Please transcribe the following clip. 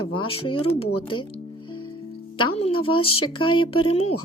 Вашої роботи. Там на вас чекає перемога.